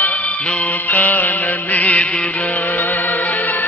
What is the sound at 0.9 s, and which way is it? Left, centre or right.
Music, left.